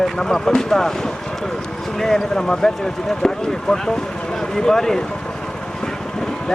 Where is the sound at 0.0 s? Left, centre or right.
Centre.